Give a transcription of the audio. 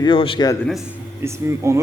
Hoş geldiniz. İsmim Onur.